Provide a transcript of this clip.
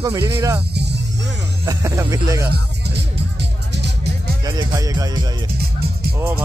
को मिल ही नहीं रहा। मिलेगा। चलिए खाइए खाइए खाइए। ओ।